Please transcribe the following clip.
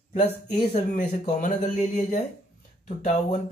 Plus ए सभी में से कॉमन अगर ले लिया जाए तो टाउ वन।